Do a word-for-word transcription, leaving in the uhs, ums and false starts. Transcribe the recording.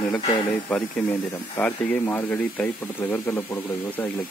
நிலக்கடலை பறிக்கும் இயந்திரம். கார்த்திகை, மார்கழி, தை பட்டத்தில் வேர்க்கடலை போடக்கூடிய விவசாயிகளுக்கு.